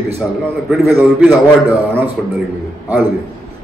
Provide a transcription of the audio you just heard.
Sir 25,000 rupees award announce பண்ணிட்டார் எங்களுக்கு ஆளுக்கு.